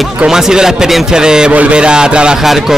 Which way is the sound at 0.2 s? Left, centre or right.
Centre.